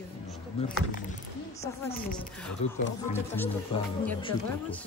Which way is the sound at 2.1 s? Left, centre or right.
Centre.